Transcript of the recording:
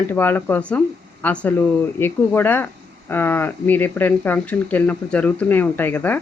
వాళ్ళ కోసం అసలు ఎక్కువ కూడా మీరు ఎప్పుడైనా ఫంక్షన్కి వెళ్ళినప్పుడు జరుగుతూనే ఉంటాయి కదా.